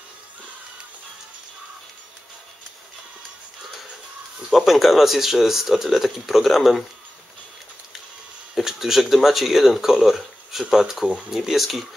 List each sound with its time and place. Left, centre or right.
4.5 s speech: centre
8.5 s speech: centre